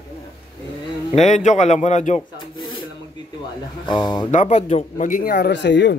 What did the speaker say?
Ngayon, Joke, alam mo na, Joke. Sa Android ka lang magtitiwala. Oh, dapat, Joke, maging aral sa'yo yun.